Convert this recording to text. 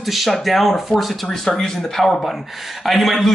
To shut down or force it to restart using the power button, and you might lose.